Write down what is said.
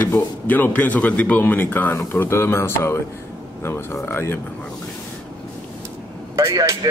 Tipo, yo no pienso que el tipo es dominicano, pero ustedes mejor saben. Déjame saber, ahí es mejor, ok.